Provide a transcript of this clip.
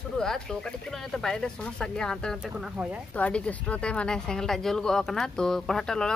ᱥᱩᱨᱩᱜᱼᱟ᱾ ᱛᱚ ᱠᱟᱹᱴᱤᱡ ᱪᱩᱞᱩᱝ ᱤᱱᱟᱹᱛᱮ ᱵᱟᱭᱨᱮ ᱨᱮ ᱥᱚᱢᱚᱥᱥᱟ ᱜᱮᱭᱟ, ᱦᱟᱱᱛᱮ ᱱᱟᱛᱮ ᱠᱷᱚᱱᱟᱜ ᱦᱚᱭᱟᱭ᱾ ᱛᱚ ᱟᱹᱰᱤ ᱠᱚᱥᱴᱚ ᱛᱮ ᱢᱟᱱᱮ ᱥᱮᱸᱜᱮᱞ ᱴᱟᱜ ᱡᱩᱞ ᱜᱚᱫ ᱟᱠᱟᱱᱟ᱾ ᱛᱚ ᱠᱚᱲᱦᱟᱴᱟᱜ ᱞᱚᱞᱚ᱾